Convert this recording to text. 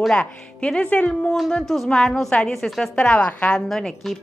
Tienes el mundo en tus manos, Aries, estás trabajando en equipo.